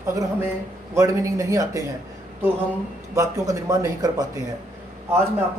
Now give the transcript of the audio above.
अगर हमें word meaning नहीं आते हैं तो हम वाक्यों का निर्माण नहीं कर पाते हैं। आज मैं आपको